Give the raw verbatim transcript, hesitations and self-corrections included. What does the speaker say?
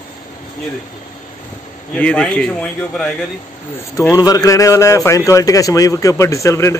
ये देखिए, ये देखिए। शमोई के ऊपर आएगा जी। स्टोन वर्क रहने वाला है, फाइन क्वालिटी का शमोई के ऊपर डिजिटल प्रिंट।